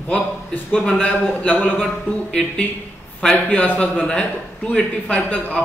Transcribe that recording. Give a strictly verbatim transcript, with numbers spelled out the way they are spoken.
बहुत स्कोर बन रहा है वो लगभग लगभग दो सौ पचासी के आसपास बन रहा है। तो दो सौ पचासी तक।